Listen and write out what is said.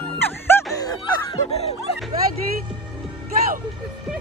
Ready? Go!